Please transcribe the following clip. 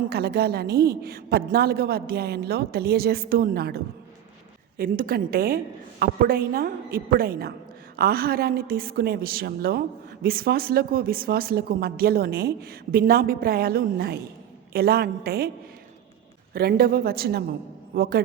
కలగాలని 14వ అధ్యాయంలో తెలియజేస్తూ ఉన్నాడు. ఎందుకంటే అప్పుడైనా ఇప్పుడైనా ఆహారాన్ని తీసుకునే విషయంలో విశ్వాసులకు విశ్వాసులకు మధ్యలోనే భిన్నాభిప్రాయాలు ఉన్నాయి. ఎలా అంటే, 2వ వచనము, ఒకడు.